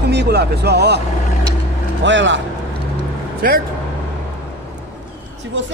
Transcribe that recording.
Comigo lá, pessoal, ó. Olha lá. Certo? Se você